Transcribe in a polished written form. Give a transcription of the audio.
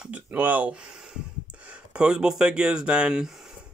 Well, posable figures, then.